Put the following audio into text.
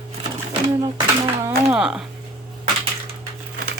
꺼내놨구나.